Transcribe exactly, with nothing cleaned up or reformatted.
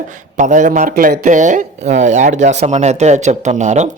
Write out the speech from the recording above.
పదహైదు మార్కులు అయితే యాడ్ చేస్తామని అయితే చెప్తున్నారు.